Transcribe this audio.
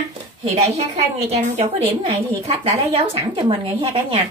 Thì đây ha, ngay chỗ cái điểm này thì khách đã lấy dấu sẵn cho mình rồi ha cả nhà.